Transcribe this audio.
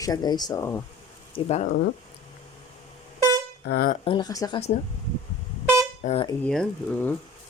Siya guys, oo. Diba? Oh. Ah, ang lakas-lakas na. Ah, iyan.